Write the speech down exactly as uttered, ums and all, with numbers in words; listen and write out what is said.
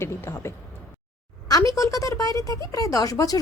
দিতে হবে। আমি কলকাতার বাইরে থাকি প্রায় দশ বছর।